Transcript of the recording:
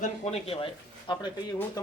કોને કહેવાય? આપણે કહીએ હું.